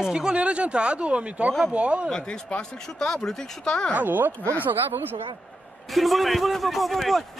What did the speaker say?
Que goleiro adiantado, homem. Toca a bola. Mas tem espaço, tem que chutar. Bruno tem que chutar. Tá louco? Vamos jogar, vamos jogar. Aqui no goleiro, no goleiro, boa, boa, boa.